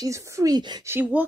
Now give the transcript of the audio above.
She's free. She walks.